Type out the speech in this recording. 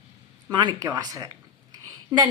Manikkavasagar. இந்த